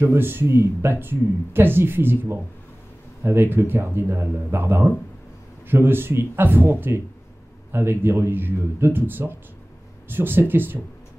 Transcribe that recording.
Je me suis battu quasi physiquement avec le cardinal Barbarin. Je me suis affronté avec des religieux de toutes sortes sur cette question.